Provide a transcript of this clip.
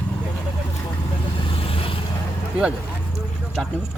ঠিক আছে, চাটনি।